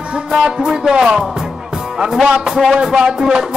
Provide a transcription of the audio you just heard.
Not wither, and whatsoever I do it.